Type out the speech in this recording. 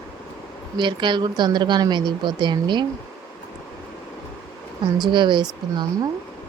బీరకాయలు కూడా తొందరగానే మెదిగిపోతాయండి. మంచిగా వేసుకుందాము.